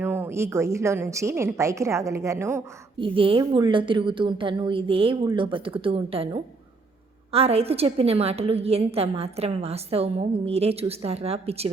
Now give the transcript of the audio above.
ఈ గొయ్యిలో నుంచి నేను పైకి రాగలిగాను. ఇదే ఊళ్ళో తిరుగుతూ ఉంటాను, ఇదే ఊళ్ళో బతుకుతూ ఉంటాను. ఆ రైతు చెప్పిన మాటలు ఎంత మాత్రం వాస్తవమో మీరే చూస్తారా పిచ్చి.